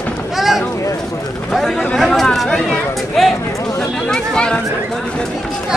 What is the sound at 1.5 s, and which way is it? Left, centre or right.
Chatter, centre.